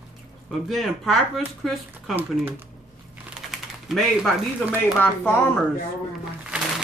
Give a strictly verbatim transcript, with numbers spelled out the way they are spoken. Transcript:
Again, Piper's Crisp Company. Made by, these are made by farmers.